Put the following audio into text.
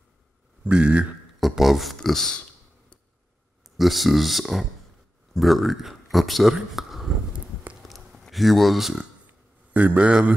be above this. This is very upsetting. He was a man.